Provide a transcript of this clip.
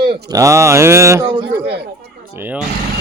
ఏమి? ఏముంది?